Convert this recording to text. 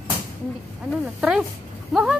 Hindi, ano lang, tres. Mahal.